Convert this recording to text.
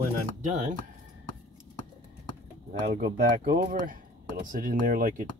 When I'm done, that'll go back over. It'll sit in there like it